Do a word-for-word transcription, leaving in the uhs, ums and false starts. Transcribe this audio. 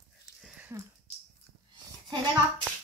세대가.